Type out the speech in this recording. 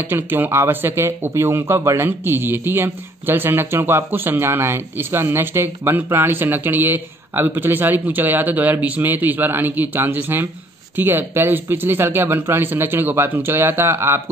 क्यों आवश्यक है, उपयोगों का वर्णन कीजिए। ठीक है, जल संरक्षण को आपको समझाना है। इसका नेक्स्ट है वन प्राणी संरक्षण, ये अभी पिछले साल ही पूछा गया था 2020 में, तो इस बार आने की चांसेस हैं। ठीक है, पहले इस पिछले साल क्या वन प्राणी संरक्षण के उपाय पूछा गया था, आपको।